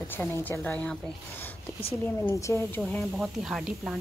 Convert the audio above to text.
अच्छा नहीं चल रहा है यहाँ पे, तो इसीलिए मैं नीचे जो है बहुत ही हार्डी प्लांट।